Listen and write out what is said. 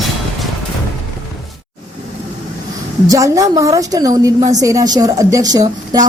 जालना महाराष्ट्र नवनिर्माण सेना शहर अध्यक्ष.